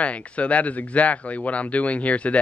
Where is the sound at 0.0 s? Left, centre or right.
Left.